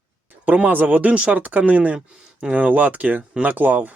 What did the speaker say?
Промазав один шар тканини, латки наклав.